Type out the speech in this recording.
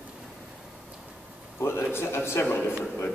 Well, it's several different.